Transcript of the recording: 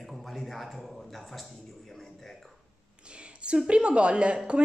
Convalidato dà fastidio ovviamente, ecco. Sul primo gol, come